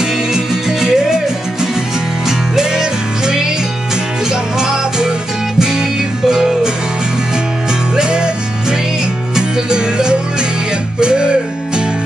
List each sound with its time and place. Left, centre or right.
0.0 s music: centre
2.2 s music: centre
7.9 s music: right